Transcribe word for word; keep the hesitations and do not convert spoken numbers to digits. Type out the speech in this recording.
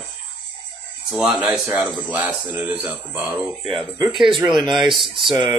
It's a lot nicer out of a glass than it is out the bottle. Yeah, the bouquet is really nice. It's uh,